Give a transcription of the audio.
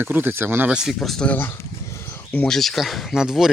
Крутиться, вона весь вік простояла у мужичка на дворі.